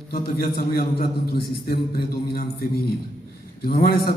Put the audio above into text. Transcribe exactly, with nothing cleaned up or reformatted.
Toată viața lui a lucrat într-un sistem predominant feminin. Prin urmare, s-a